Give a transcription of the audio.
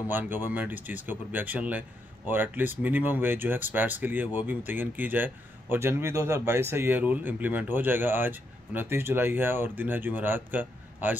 Oman government इस चीज़ के ऊपर भी एक्शन ले और at least minimum wage जो है एक्सपैट्स के लिए वो भी मुतय्यन की जाए। और जनवरी 2022 से ये रूल इम्प्लीमेंट हो जाएगा। आज 29 जुलाई है और दिन है जुमेरात का। आज।